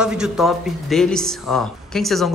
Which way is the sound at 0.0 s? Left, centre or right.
Centre.